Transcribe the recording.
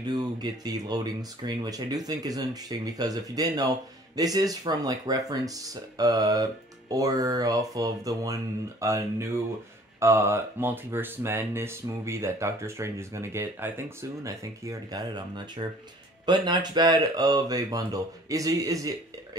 Do get the loading screen, which I do think is interesting because if you didn't know, this is from like reference or off of the one new Multiverse Madness movie that Doctor Strange is gonna get, I think soon. I think he already got it, I'm not sure. But not bad of a bundle. Is it?